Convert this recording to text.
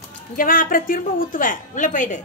இங்கே வா, அப்புறம் திரும்ப ஊற்றுவேன், உள்ளே போயிடு.